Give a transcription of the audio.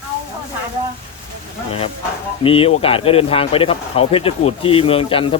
นะครับ มีโอกาสก็เดินทางไปด้วยครับ เขาเพชรกูฏที่เมืองจันท